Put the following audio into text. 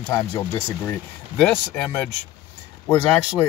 Sometimes you'll disagree. This image was actually